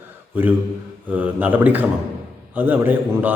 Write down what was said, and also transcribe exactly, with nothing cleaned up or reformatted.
ഒരു നടപടിക്രമം അത് അവിടെ ഉണ്ടാ.